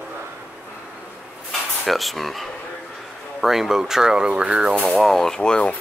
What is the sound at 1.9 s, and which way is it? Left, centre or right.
Speech, centre.